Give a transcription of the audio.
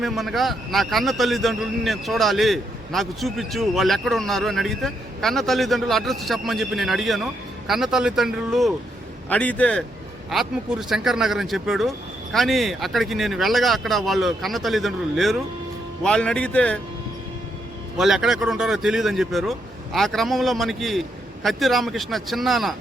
ఏమనగా నా కన్న తల్లిదండ్రులని నేను చూడాలి, నాకు చూపించు, వాళ్ళు ఎక్కడ ఉన్నారు అని అడిగితే కన్న తల్లిదండ్రులు అడ్రస్ చెప్పమని చెప్పి నేను అడిగాను. కన్న తల్లిదండ్రులు అడిగితే ఆత్మకూరు శంకర్ నగర్ అని చెప్పాడు. కానీ అక్కడికి నేను వెళ్ళగా అక్కడ వాళ్ళు కన్న తల్లిదండ్రులు లేరు. వాళ్ళని అడిగితే వాళ్ళు ఎక్కడెక్కడ ఉంటారో తెలియదు అని చెప్పారు. ఆ క్రమంలో మనకి కత్తి రామకృష్ణ చిన్నాన్న.